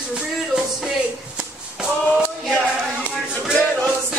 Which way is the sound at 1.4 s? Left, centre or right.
Centre.